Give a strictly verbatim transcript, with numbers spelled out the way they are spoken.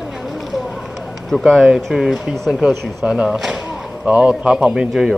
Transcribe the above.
就刚才去必胜客取餐啊，然后它旁边就有。